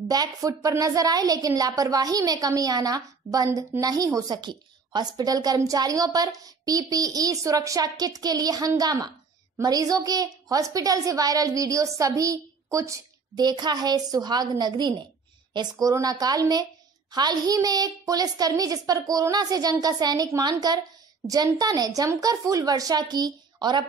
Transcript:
Back foot पर नजर आए, लेकिन लापरवाही में कमी आना बंद नहीं हो सकी। हॉस्पिटल कर्मचारियों पर पीपीई सुरक्षा किट के लिए हंगामा, मरीजों के हॉस्पिटल से वायरल वीडियो, सभी कुछ देखा है सुहाग नगरी ने। इस कोरोना काल में हाल ही में एक पुलिसकर्मी जिस पर कोरोना से जंग का सैनिक मानकर जनता ने जमकर फूल वर्षा की और अब।